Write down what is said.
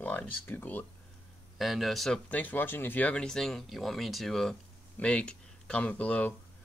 Online, just Google it. And so thanks for watching. If you have anything you want me to make, comment below.